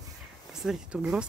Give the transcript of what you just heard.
Посмотрите, тубероз.